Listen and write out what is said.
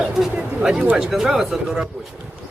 А диванчика нравится до рабочего?